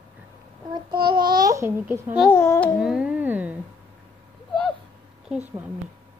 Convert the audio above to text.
Can you kiss mommy? Kiss mommy.